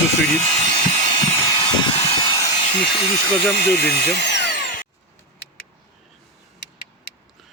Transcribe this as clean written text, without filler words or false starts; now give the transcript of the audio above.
Da söyleyeyim. Şimdi şu ucu çıkaracağım, bir de deneyeceğim.